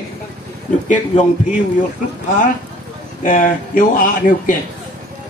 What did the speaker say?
Ni u cake yong phi u yoh suk pha, yow ah ni u cake.